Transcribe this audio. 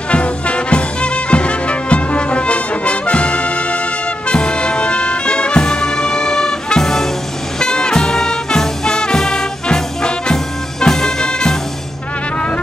(no speech)